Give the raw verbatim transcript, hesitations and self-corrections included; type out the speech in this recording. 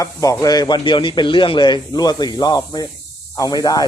บอกเลยวันเดียวนี้เป็นเรื่องเลยรั่วสี่รอบไม่เอาไม่ได้